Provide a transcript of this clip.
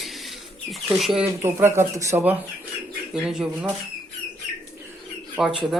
Biz köşeye bir toprak attık sabah. Gelince bunlar bahçeden.